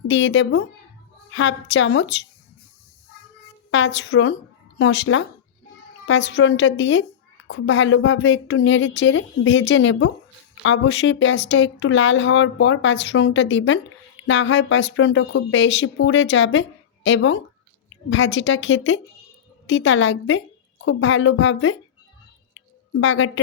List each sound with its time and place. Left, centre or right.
0.1 s a woman's voice: left
3.7 s a woman's voice: left
23.0 s speech: left